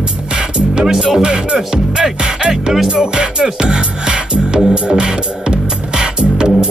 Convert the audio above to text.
Lewis Little Fitness. Hey, hey, Lewis Little Fitness.